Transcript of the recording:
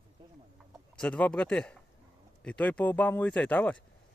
Це два брати. І той по Обаму, і цей, та Вась?